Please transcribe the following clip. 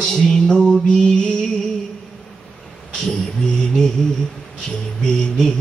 忍び、君に君に。